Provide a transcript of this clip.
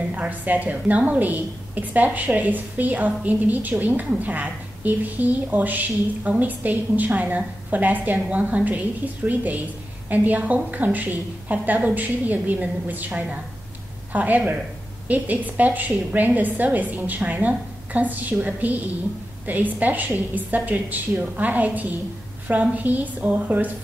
Are settled. Normally, expatriate is free of individual income tax if he or she only stay in China for less than 183 days and their home country have double treaty agreement with China. However, if the expatriate renders service in China constitute a PE, the expatriate is subject to IIT from his or her.